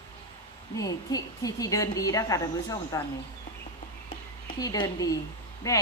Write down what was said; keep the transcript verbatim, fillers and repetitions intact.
นี่ที่ที่ที่เดินดีแล้วค่ะท่านผู้ชมตอนนี้ ที่เดินดีแม่